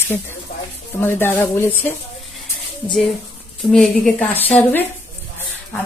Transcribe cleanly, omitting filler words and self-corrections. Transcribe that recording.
তোমাদের দাদা বলেছে যে তুমি এইদিকে কাজ সারবে।